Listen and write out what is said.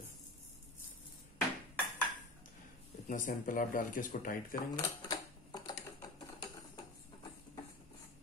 इतना सैंपल आप डाल के इसको टाइट करेंगे।